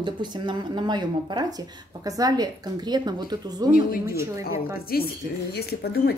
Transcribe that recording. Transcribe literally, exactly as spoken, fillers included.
Допустим, на, на моем аппарате показали конкретно вот эту зону, Не и мы человека Алла. Здесь, если подумать,